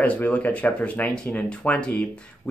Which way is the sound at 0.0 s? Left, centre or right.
Centre.